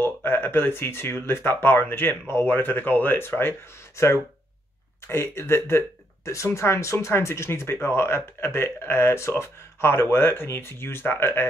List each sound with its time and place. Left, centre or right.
0.0 s speech: left